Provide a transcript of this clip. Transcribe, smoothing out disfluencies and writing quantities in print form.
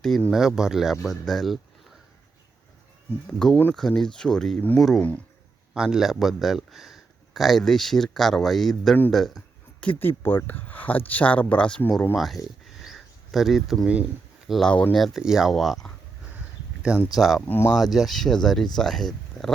न भरल्याबद्दल, गौण खनिज चोरी मुरूम आणल्याबद्दल कायदेशीर कारवाई, दंड किती पट? हा 4 ब्रास मुरूम आहे, तरी तुम्ही लावण्यात यावा. त्यांचा माझ्या शेजारीच आहेत.